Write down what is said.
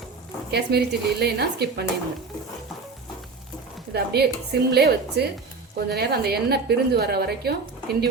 Kashmiri chilli இல்லைன்னா skip பண்ணிடுங்க. இதை அப்படியே சிம்லே வச்சு கொஞ்ச நேரம் அந்த எண்ணெய் பிரிஞ்சு வர வரைக்கும் கிண்டி.